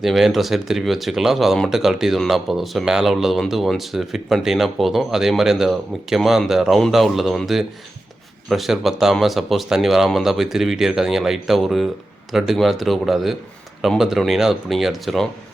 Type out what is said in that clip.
வேண்டுற side திருப்பி வச்சுக்கலாம். So அதை மட்டும் கழட்டி இது பண்ணால் போதும். ஸோ மேலே உள்ளது வந்து ஒன்ஸ் ஃபிட் பண்ணிட்டீங்கன்னா போதும். அதே மாதிரி அந்த முக்கியமாக அந்த ரவுண்டாக உள்ளதை வந்து ப்ரெஷர் பற்றாமல் சப்போஸ் தண்ணி வராமல் இருந்தால் போய் திருவிக்கிட்டே இருக்காதீங்க. லைட்டாக ஒரு த்ரெட்டுக்கு மேலே திருவக்கூடாது. ரொம்ப திருவுனீங்கன்னா அது பிடுங்கி அடிச்சிடும்.